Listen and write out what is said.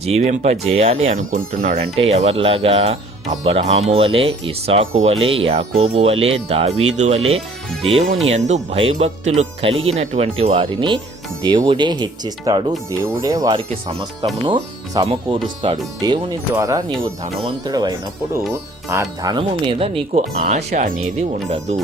జీవింపజేయాలి అనుకుంటున్నాడు. అంటే ఎవరిలాగా? అబ్రహాము వలె, ఇస్సాకు వలె, యాకోబు వలె, దావీదు వలె దేవుని యందు భయభక్తులు కలిగినటువంటి వారిని దేవుడే హెచ్చిస్తాడు. దేవుడే వారికి సమస్తమును సమకూరుస్తాడు. దేవుని ద్వారా నీవు ధనవంతుడు అయినప్పుడు ఆ ధనము మీద నీకు ఆశ అనేది ఉండదు.